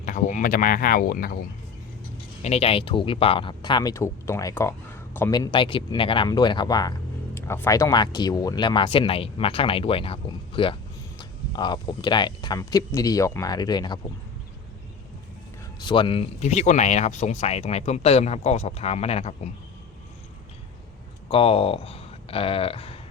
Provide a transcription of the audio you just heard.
นะครับผมมันจะมา 5 โวลต์นะครับผม ไม่แน่ใจถูกหรือเปล่านะครับ ถ้าไม่ถูกตรงไหนก็คอมเมนต์ใต้คลิปแนะนำด้วยนะครับว่าไฟต้องมากี่โวลต์และมาเส้นไหนมาข้างไหนด้วยนะครับผมเพื่อผมจะได้ทำคลิปดีๆออกมาเรื่อยๆนะครับผม ส่วนพี่ๆคนไหนนะครับ สงสัยตรงไหนเพิ่มเติมนะครับ ก็สอบถามมาได้นะครับผม ก็